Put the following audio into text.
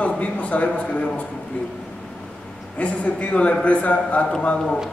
Nosotros mismos sabemos que debemos cumplir. En ese sentido, la empresa ha tomado